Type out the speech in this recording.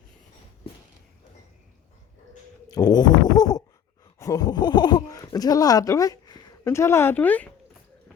โอ้โห มันฉลาดด้วย มันฉลาดด้วย